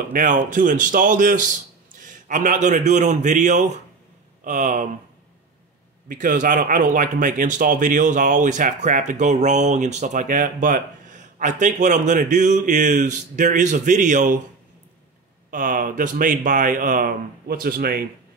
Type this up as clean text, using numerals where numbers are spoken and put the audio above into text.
Now, to install this, I'm not going to do it on video because I don't like to make install videos. I always have crap to go wrong and stuff like that. But I think what I'm going to do is there is a video that's made by, what's his name?